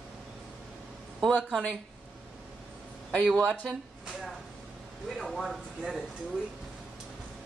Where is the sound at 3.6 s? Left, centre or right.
Centre.